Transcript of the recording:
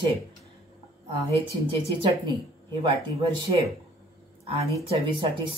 शेव, हे चिंचेची चटणी, हे वाटीभर शेव आणि चवीसाठी.